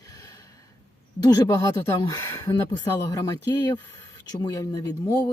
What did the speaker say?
Дуже багато там написало грамотєїв, чому я не відмовив.